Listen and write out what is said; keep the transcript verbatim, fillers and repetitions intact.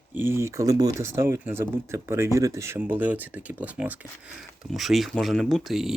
І коли будете ставити, не забудьте перевірити, щоб були оці такі пластмаски. Тому що їх може не бути. І